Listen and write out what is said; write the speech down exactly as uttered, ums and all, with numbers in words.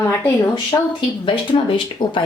માટેનો સૌથી બેસ્ટમાં બેસ્ટ ઉપાય.